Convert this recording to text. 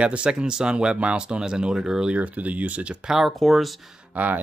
We have the second Sunweb milestone, as I noted earlier, through the usage of power cores.